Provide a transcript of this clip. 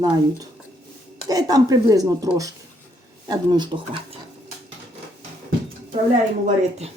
Знають. Та й там приблизно трошки. Я думаю, що хватить. Відправляємо варити.